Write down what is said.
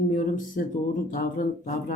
Bilmiyorum size doğru davranıp davranmadığını.